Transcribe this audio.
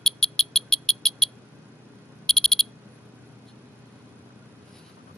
(no speech)